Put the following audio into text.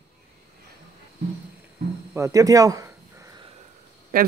Và tiếp theo em.